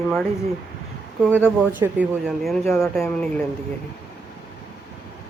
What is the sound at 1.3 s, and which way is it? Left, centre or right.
Speech, centre.